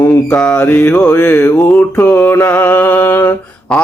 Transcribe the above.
অহংকারী হয়ে উঠো না।